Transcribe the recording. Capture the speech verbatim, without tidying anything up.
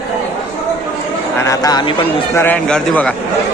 आणि आता आम्ही पण घुसणार आहे आणि गर्दी बघा.